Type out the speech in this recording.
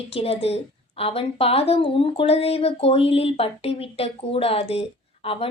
இருக்கிறது. அவன் பாதம் உன் குலதெய்வ கோயிலில் பட்டுவிடக் கூடாது. அவன்.